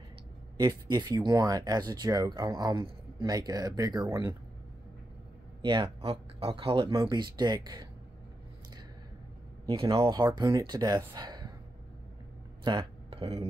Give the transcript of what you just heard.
If you want, as a joke, I'll make a bigger one. Yeah, I'll call it Moby's Dick. You can all harpoon it to death. Poon.